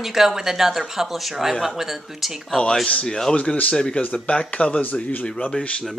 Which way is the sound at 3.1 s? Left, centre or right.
Centre.